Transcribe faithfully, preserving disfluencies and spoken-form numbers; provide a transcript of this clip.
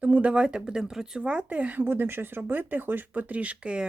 Тому давайте будемо працювати, будемо щось робити, хоч потрішки.